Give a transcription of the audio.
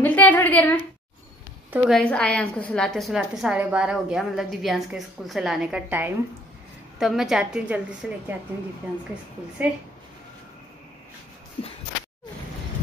मिलते हैं थोड़ी देर में। तो गाइस आयांश को सुलाते सुलाते 12:30 हो गया, मतलब दिव्यांश के स्कूल से लाने का टाइम। तो अब मैं जाती हूँ, जल्दी से लेके आती हूँ दिव्यांश के स्कूल से।